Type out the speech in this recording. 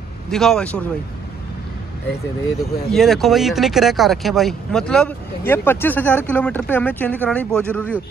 दिखाओ भाई सूरज भाई। ऐसे ये देखो, ये देखो भाई, इतने क्रैक आ रखे हैं भाई, मतलब ये 25,000 किलोमीटर पे हमें चेंज करानी बहुत जरूरी होती।